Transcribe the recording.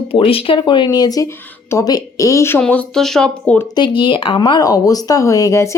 পরিষ্কার করে নিয়েছি। তবে এই সমস্ত সব করতে গিয়ে আমার অবস্থা হয়ে গেছে।